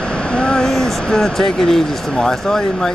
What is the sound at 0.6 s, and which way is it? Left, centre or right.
Speech, centre.